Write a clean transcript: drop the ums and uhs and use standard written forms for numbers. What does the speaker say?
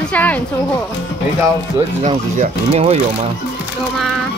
下让你出货。没刀，只会直上直下，里面会有吗？有吗？